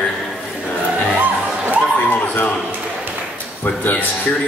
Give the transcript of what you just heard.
Definitely hold his own. But security.